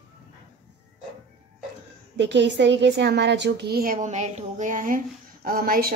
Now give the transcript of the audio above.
देखिए इस तरीके से हमारा जो घी है वो मेल्ट हो गया है। अब हमारी।